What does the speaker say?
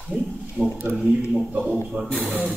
Ne? Nokta new nokta old vardı ya.